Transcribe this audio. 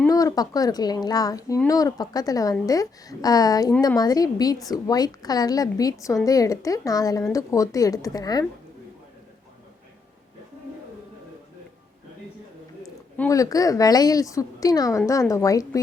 இன்னொரு பக்கம் இருக்கு இல்லைங்களா, இன்னொரு பக்கத்தில் வந்து இந்த மாதிரி பீட்ஸ், ஒயிட் கலரில் பீட்ஸ் வந்து எடுத்து நான் அதில் வந்து கோர்த்து எடுத்துக்கிறேன். உங்களுக்கு வளையல் சுற்றி நான் வந்து அந்த ஒயிட்.